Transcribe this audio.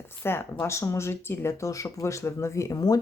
Все в вашому житті для того, щоб вийшли в нові емоції.